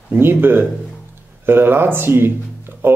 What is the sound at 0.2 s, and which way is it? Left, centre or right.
Speech, right.